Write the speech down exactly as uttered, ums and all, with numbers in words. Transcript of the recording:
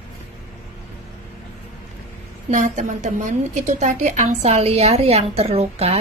Nah teman-teman, itu tadi angsa liar yang terluka.